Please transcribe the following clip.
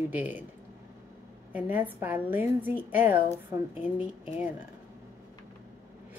You Did. And that's by Lindsay L. from Indiana.